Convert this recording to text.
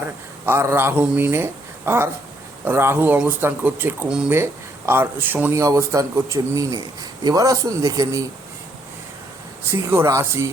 আর রাহু মিনে, আর রাহু অবস্থান করছে কুম্ভে, আর শনি অবস্থান করছে মিনে। এবার আসুন দেখে নিই সিংহ রাশি।